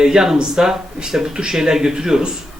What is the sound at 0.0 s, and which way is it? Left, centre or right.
Speech, centre.